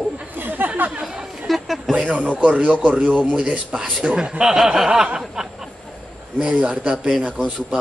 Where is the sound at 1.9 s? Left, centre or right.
Right; by 5.2 s centre.